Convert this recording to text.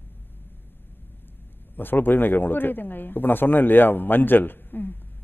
நான் சொல்ல புரியுது நினைக்கிறேன் உங்களுக்கு. புரியுதுங்க ஐயா. இப்போ நான் சொன்னேன் இல்லையா, மஞ்சள்.